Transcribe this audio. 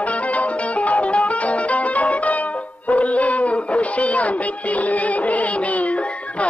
Full खुशियां दे खिलदे ने।